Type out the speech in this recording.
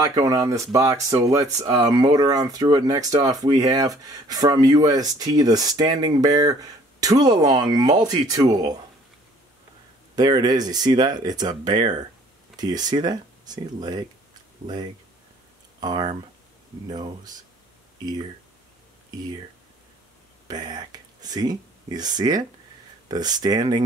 Lot going on this box, so let's motor on through it. Next off, we have from UST the Standing Bear Toolaliong Multi-Tool. There it is. You see that? It's a bear. Do you see that? See, leg, leg, arm, nose, ear, ear, back. See? You see it? The Standing